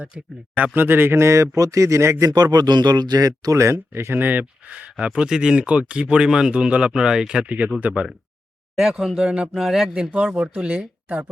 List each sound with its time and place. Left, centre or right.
0.5 s speech: right
0.9 s speech: right
2.3 s speech: right
3.6 s speech: right
4.7 s speech: centre
7.8 s speech: right
8.8 s speech: centre
9.2 s speech: centre